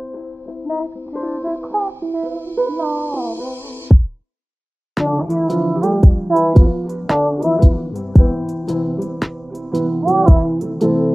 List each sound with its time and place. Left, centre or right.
1.4 s music: left
1.9 s music: right
2.2 s music: left
2.9 s music: right
3.2 s music: left
3.9 s music: centre